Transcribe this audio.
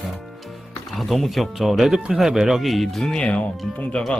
아, 너무 귀엽죠. 레드풀사의 매력이 이 눈이에요. 눈동자가.